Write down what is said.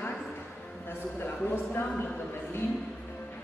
Deasupra la Potsdam, lângă Berlin.